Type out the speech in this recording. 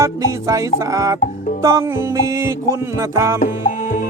กดีใสสะอาด ต้องมีคุณธรรม